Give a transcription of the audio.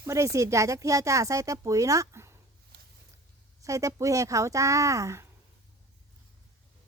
ไม่ได้ฉีดยาจักเทื่อจ้าใส่แต่ปุ๋ยเนาะ ใส่แต่ปุ๋ยให้เขาจ้า